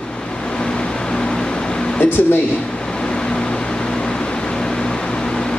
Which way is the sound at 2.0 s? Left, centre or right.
Left.